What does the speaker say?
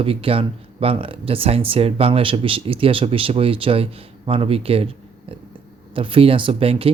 বিজ্ঞান সায়েন্সের, বাংলাদেশের ইতিহাস ও বিশ্ব পরিচয় মানবিকের, তার ফিনান্স ও ব্যাংকিং।